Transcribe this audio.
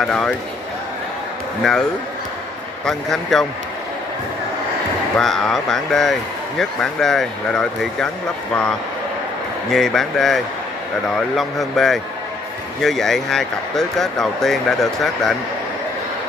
Đội nữ Tân Khánh Trung. Và ở bảng D, nhất bảng D là đội thị trấn Lấp Vò, nhì bảng D là đội Long Hưng B. Như vậy hai cặp tứ kết đầu tiên đã được xác định.